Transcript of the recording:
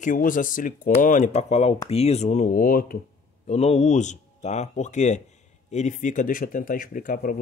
Que usa silicone para colar o piso um no outro. Eu não uso, tá? Porque ele fica, deixa eu tentar explicar para